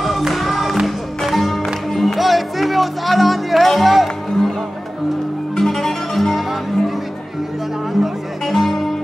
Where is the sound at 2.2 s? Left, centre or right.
Centre.